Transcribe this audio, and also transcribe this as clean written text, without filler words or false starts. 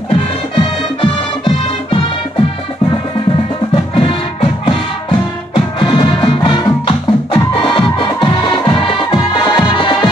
(no speech)